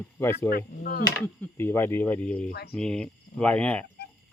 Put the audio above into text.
ไหว้สวย ดี ไหว้ดี ไหว้ดี ไหว้ดี มีไหว้แน่